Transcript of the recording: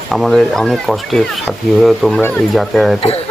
আমাদের অনেক কষ্টের সাথী হয়েও তোমরা এই যাতায়াতে।